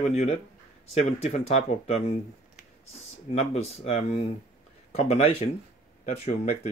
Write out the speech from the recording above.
Unit, seven different type of numbers combination that should make the